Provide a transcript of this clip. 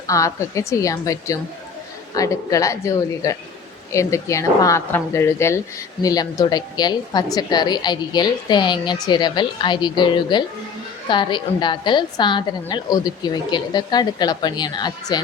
ആർക്കൊക്കെ ചെയ്യാൻ പറ്റും? അടുക്കള ജോലികൾ എന്തൊക്കെയാണ്? പാത്രം കഴുകൽ, നിലം തുടയ്ക്കൽ, പച്ചക്കറി അരിയൽ, തേങ്ങ ചിരവൽ, അരി കഴുകൽ, കറി ഉണ്ടാക്കൽ, സാധനങ്ങൾ ഒതുക്കി വയ്ക്കൽ. ഇതൊക്കെ അടുക്കളപ്പണിയാണ്. അച്ഛൻ.